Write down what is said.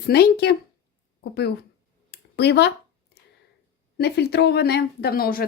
Міцненьке. Купив пива нефільтроване, давно вже.